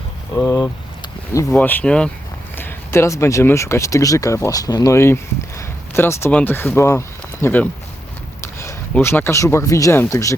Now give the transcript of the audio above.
I właśnie teraz będziemy szukać tygrzyka właśnie. No i teraz to będę chyba, nie wiem, bo już na Kaszubach widziałem tygrzyka.